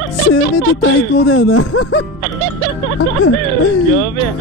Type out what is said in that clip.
せめて対向だよな。やべえ。